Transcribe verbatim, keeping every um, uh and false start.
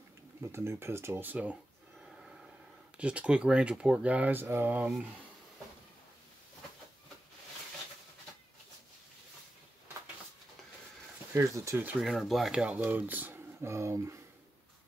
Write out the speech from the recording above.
with the new pistol. So just a quick range report, guys. Um, here's the two three hundred blackout loads. Um,